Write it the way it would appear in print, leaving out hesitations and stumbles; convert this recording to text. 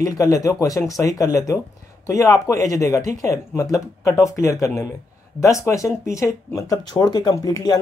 Deal कर लेते हो, क्वेश्चन सही कर लेते हो, तो ये आपको एज देगा, ठीक है, मतलब cut off clear करने में। 10 क्वेश्चन पीछे मतलब छोड़ के कंप्लीटली आना।